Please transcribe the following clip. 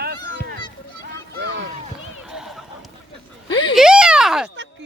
Є!